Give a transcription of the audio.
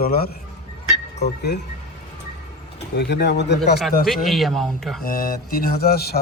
Dollar. ওকে, তো এখানে আমাদের কাজটা আছে এই অ্যামাউন্টটা 3000।